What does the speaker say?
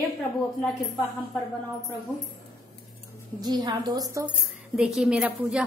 प्रभु अपना कृपा हम पर बनाओ प्रभु। जी हाँ दोस्तों, देखिए मेरा पूजा।